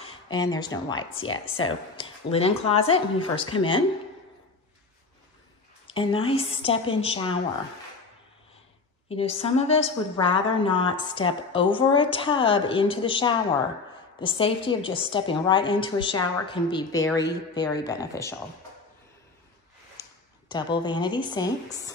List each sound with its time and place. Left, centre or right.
0.0 s speech: centre
5.9 s speech: centre
9.1 s speech: centre
20.0 s speech: centre